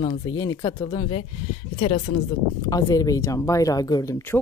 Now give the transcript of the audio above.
Kanalınıza yeni katıldım ve terasınızda Azerbaycan bayrağı gördüm. Çok.